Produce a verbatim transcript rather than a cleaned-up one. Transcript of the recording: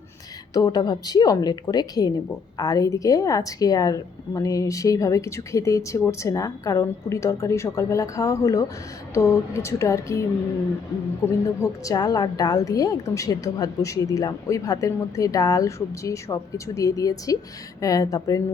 তো ওটা ভাবছি অমলেট করে খেয়ে নেব। আর এইদিকে আজকে আর মানে সেইভাবে কিছু খেতে ইচ্ছে করছে না, কারণ পুরি তরকারি সকালবেলা খাওয়া হলো, তো কিছুটা আর কি গোবিন্দভোগ চাল আর ডাল দিয়ে একদম সেদ্ধ ভাত বসিয়ে দিলাম। ওই ভাতের মধ্যে ডাল সবজি সব কিছু দিয়ে দিয়েছি, তারপরে।